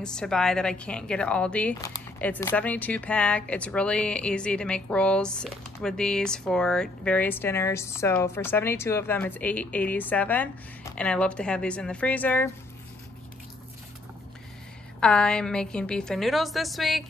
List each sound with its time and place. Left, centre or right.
0.0 s speech: centre
15.0 s speech: centre